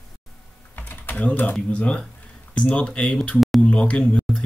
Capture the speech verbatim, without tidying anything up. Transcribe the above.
L D A P user is not able to log in with